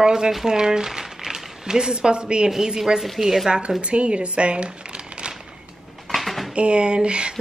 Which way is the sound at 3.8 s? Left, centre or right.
Right.